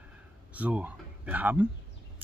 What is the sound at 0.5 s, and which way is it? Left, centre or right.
Speech, centre.